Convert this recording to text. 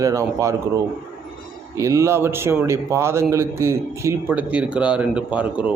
நாம் பார்க்கிறோம். எல்லாவற்றையும் அவருடைய பாதங்களுக்கு கீழ்ப்படுத்தி இருக்கிறார் என்று பார்க்கிறோம்.